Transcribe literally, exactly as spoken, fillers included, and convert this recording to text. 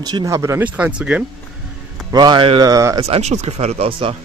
Entschieden habe, da nicht reinzugehen, weil äh, es einsturzgefährdet aussah.